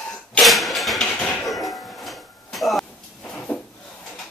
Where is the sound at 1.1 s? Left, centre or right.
Centre.